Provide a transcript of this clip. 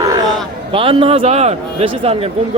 52,000। বেশি চান কেন? কম।